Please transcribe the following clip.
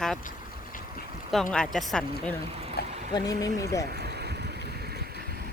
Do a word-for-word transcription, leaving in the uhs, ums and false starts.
ครับ กล้องอาจจะสั่นไปหน่อย วันนี้ไม่มีแดด